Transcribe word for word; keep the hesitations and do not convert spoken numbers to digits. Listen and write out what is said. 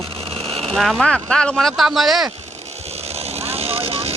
งามมากต้าลงมาน้ำตามหน่อยดิ